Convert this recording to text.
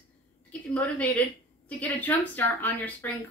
To keep you motivated to get a jump start on your spring